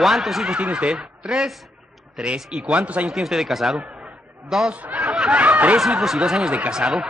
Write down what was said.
¿Cuántos hijos tiene usted? 3. 3. ¿Y cuántos años tiene usted de casado? 2. 3 hijos y 2 años de casado.